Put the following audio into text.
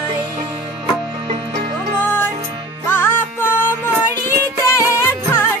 তোমার বাপ মরিতে।